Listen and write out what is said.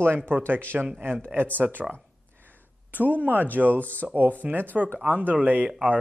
Plane protection, and etc. Two modules of network underlay are